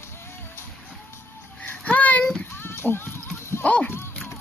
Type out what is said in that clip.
Han! Oh. Oh!